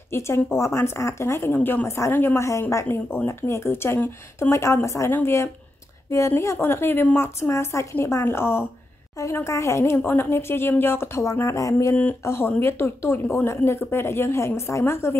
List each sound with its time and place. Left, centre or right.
0.1 s speech: left
1.5 s a woman's voice: left
2.7 s speech: left
11.9 s a woman's voice: left